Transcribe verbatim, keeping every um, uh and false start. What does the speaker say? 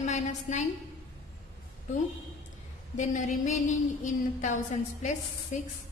Minus nine, two. Then remaining in thousands place six.